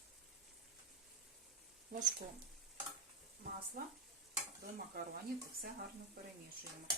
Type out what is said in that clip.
Ложку масла до макаронів і все гарно перемішуємо.